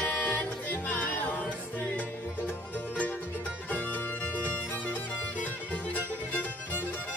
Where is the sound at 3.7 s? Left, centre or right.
Left.